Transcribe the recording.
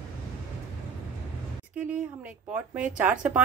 इसके लिए हमने एक पॉट में 4 से 5